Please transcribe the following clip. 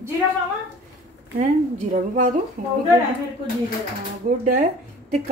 जीरा पावा? हैं, जीरा भी पा दो। पाउडर है मेरे को जीरे का। हाँ, गुड है। ते।